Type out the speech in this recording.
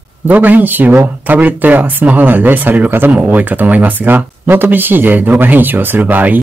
動画編集をタブレットやスマホなどでされる方も多いかと思いますが、ノート PC で動画編集をする場合、